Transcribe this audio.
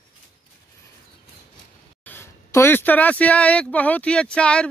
तो इस तरह से यह एक बहुत ही अच्छा।